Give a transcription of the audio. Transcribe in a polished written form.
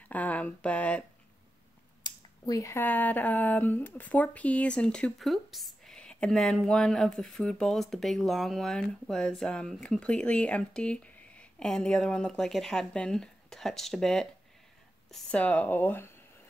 But we had 4 pees and 2 poops, and then one of the food bowls, the big long one, was completely empty, and the other one looked like it had been touched a bit. So